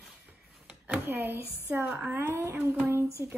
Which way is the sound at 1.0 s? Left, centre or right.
Right.